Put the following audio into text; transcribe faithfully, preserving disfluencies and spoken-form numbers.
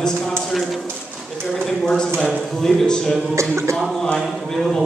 This concert, if everything works as I believe it should, will be online, available.